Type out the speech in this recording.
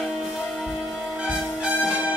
(no speech)